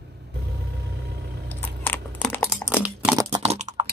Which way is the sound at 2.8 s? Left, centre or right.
Centre.